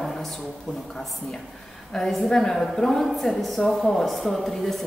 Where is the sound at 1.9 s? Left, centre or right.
Centre.